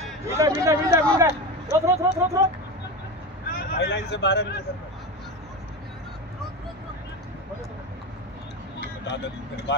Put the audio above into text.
Field है, field है, field है, field है। Throw throw throw throw throw. Line से बाहर नहीं करना। बता।